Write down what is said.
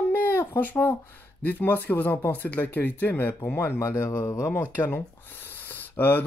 Mère, franchement. Dites-moi ce que vous en pensez de la qualité, mais pour moi, elle m'a l'air vraiment canon.